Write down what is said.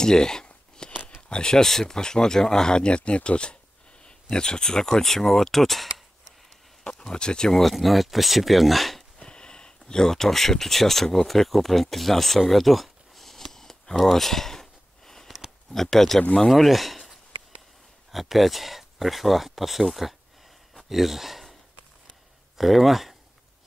А сейчас посмотрим. Ага, нет, не тут. Нет, вот закончим вот тут. Вот этим вот, но это постепенно. Дело в том, что этот участок был прикуплен в 2015 году. Вот. Опять обманули. Опять пришла посылка из Крыма.